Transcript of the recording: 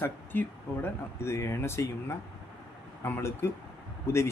சக்தியோட இது என்ன செய்யும்னா நம்மளுக்கு உதவி.